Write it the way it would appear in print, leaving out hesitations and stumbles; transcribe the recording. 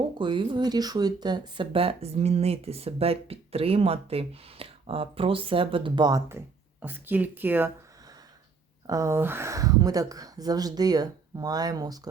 Року і ви вирішуєте себе змінити, себе підтримати, про себе дбати, оскільки ми так завжди маємо,